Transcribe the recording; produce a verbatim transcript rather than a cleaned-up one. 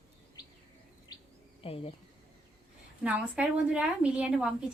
এই দেখো। নমস্কার বন্ধুরা, মিলি অ্যান্ড মম।